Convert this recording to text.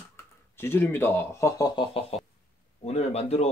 지질입니다. 하하하하. 오늘 만들어.